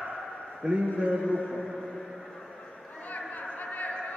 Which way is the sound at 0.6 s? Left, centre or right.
Centre.